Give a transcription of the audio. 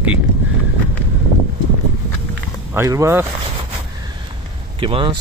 Aquí. Airbag. ¿Qué más?